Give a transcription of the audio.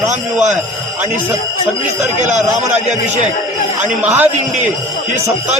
रामविवाह आणि 26 तारखेला रामराज्याभिषेक आणि महादिंडी ही 27.